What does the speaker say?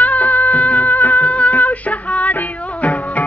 Shahaadiyo.